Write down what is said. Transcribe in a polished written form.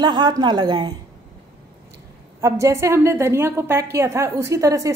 हाथ ना लगाएं। अब जैसे हमने धनिया को पैक किया था उसी तरह से।